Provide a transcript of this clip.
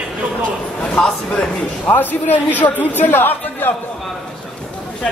Հասի վրա միշ։ Հասի վրա միշո թույլ չելա։